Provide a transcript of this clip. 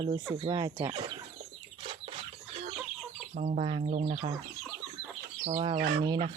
รู้สึกว่าจะ บางๆลงนะคะ เพราะว่าวันนี้นะคะ